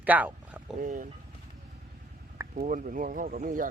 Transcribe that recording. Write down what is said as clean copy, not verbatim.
9ครับผม แม่นผู้มันเป็นห่วงเฮาก็มีญาติ